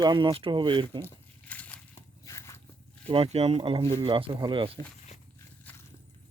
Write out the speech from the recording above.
আম নষ্ট হবে এরকম। তো বাকি আম আলহামদুলিল্লাহ আছে, ভালোই আছে।